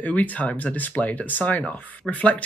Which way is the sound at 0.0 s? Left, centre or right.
Left.